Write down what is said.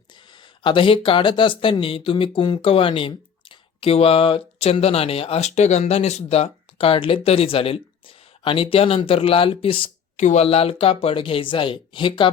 आता हे काढत असताना तुम्ही कुंकवाने किंवा चंदनाने, अष्टगंधाने सुद्धा काढले तरी चालेल. आणि त्यानंतर लाल पीस किंवा लाल कापड घ्यायचं आहे. हे कापड.